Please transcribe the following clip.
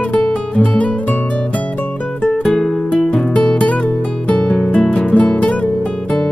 (no speech)